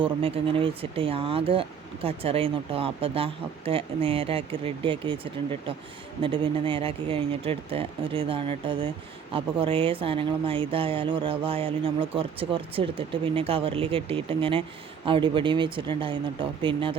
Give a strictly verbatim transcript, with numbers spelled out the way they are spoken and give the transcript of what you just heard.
ഓർമ്മയൊക്കെ ഇങ്ങനെ വെച്ചിട്ട് ആകെ കച്ചറയുന്നു കേട്ടോ. അപ്പോൾ ഇതാ ഒക്കെ നേരാക്കി റെഡിയാക്കി വെച്ചിട്ടുണ്ട് കേട്ടോ. എന്നിട്ട് പിന്നെ നേരാക്കി കഴിഞ്ഞിട്ട് എടുത്ത ഒരു ഇതാണ് കേട്ടോ അത്. അപ്പോൾ കുറേ സാധനങ്ങൾ മൈദ ആയാലും റവ ആയാലും നമ്മൾ കുറച്ച് കുറച്ച് എടുത്തിട്ട് പിന്നെ കവറിൽ കെട്ടിയിട്ട് ഇങ്ങനെ അവിടെ ഇവിടെയും വെച്ചിട്ടുണ്ടായിരുന്നു കേട്ടോ. പിന്നെ അത്.